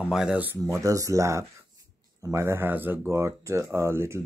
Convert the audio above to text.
Amaira's mother's lap. Amaira has got a little